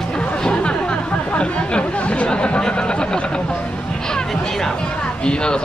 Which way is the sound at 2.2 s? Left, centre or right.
Left.